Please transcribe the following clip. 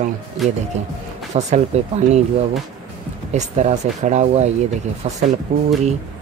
ये देखें फसल पे पानी जो है वो इस तरह से खड़ा हुआ है। ये देखें फसल पूरी।